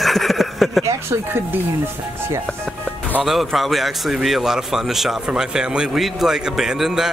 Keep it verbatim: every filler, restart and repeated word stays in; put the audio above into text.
It actually could be unisex, yes. Although it'd probably actually be a lot of fun to shop for my family. We'd like abandoned that.